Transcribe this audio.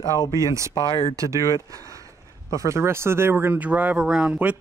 I'll be inspired to do it. But for the rest of the day, we're going to drive around with